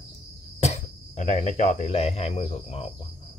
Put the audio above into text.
Ở đây nó cho tỷ lệ 20 thuộc 1.